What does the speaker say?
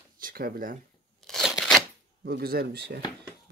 çıkabilen. Bu güzel bir şey.